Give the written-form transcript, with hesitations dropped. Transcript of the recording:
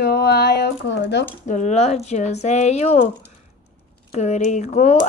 좋아요, 구독 눌러주세요. 그리고.